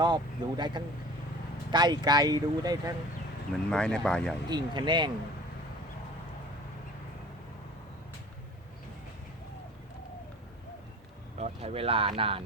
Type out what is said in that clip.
รอบดูได้ทั้ง ใกล้ไกลดูได้ทั้ง เหมือนไม้ในป่าใหญ่ กิ่งแขนง ก็ใช้เวลานาน